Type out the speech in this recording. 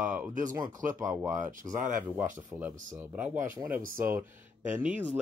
There's one clip I watched, because I haven't watched the full episode, but I watched one episode, and these